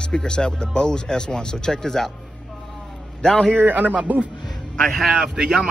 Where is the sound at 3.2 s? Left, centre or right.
Left.